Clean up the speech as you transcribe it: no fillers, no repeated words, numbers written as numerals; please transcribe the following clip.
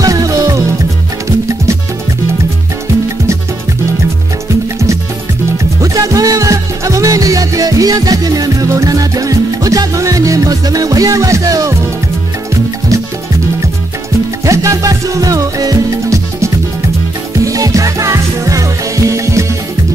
Utagbọn mwẹ, ẹvbo mwẹ ni ya tie, iran sẹtin miẹn mwẹ vbe nana biẹ mwẹ. Utagbọn mwẹ ni mose mwẹ, wẹ ya wẹ sẹ o. Ekakpa su mwẹ o, eh.